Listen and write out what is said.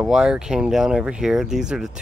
The wire came down over here. These are the